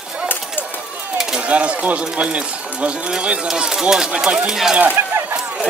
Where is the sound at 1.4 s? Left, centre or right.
Right.